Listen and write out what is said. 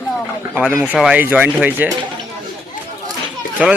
আমাদের মুসা ভাই জয়েন্ট হয়েছে। চলো।